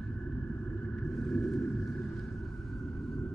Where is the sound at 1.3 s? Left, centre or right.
Centre.